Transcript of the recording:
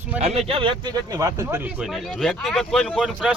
અમે ક્યાં વ્યક્તિગતની વાત જ કરવી કોઈને, વ્યક્તિગત કોઈને પ્રશ્ન.